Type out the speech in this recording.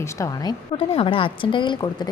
ഇഷ്ടമാണേ. ഉടനെ അവിടെ അച്ഛന്റെ കയ്യിൽ കൊടുത്തിട്ട്.